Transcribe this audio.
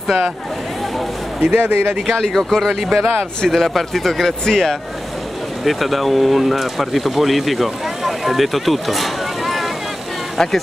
Questa idea dei radicali che occorre liberarsi della partitocrazia. Detta da un partito politico, è detto tutto. Anche